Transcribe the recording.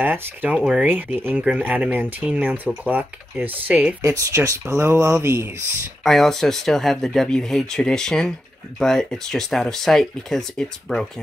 Ask, don't worry, the Ingram Adamantine mantel clock is safe. It's just below all these. I also still have the W. Hay Tradition, but it's just out of sight because it's broken.